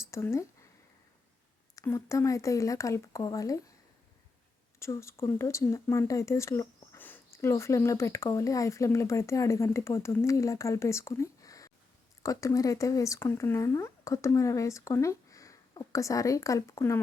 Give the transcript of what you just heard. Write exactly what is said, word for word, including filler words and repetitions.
వస్తుంది. మొత్తం అయితే ఇలా కలుపుకోవాలి. చూసుకుంటూ చిన్న మంట అయితే స్లో లో ఫ్లేమ్లో పెట్టుకోవాలి. హై ఫ్లేమ్లో పెడితే అడుగంటిపోతుంది. ఇలా కలిపేసుకుని కొత్తిమీర అయితే వేసుకుంటున్నాను. కొత్తిమీర వేసుకొని ఒక్కసారి కలుపుకున్నాం.